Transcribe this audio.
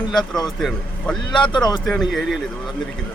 ഇല്ലാത്തൊരവസ്ഥയാണ്, വല്ലാത്തൊരവസ്ഥയാണ് ഈ ഏരിയയിൽ ഇത് വന്നിരിക്കുന്നത്.